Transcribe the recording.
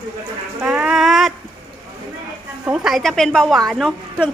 ป๊าด สงสัยจะเป็นเบาหวานเนาะเครื่อง